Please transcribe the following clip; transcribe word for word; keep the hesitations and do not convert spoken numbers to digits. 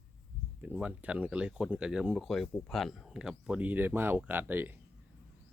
เป็นวันจันทร์ก็เลยคนก็ยังไม่ค่อยพลุกพล่านครับพอดีได้มาโอกาสได้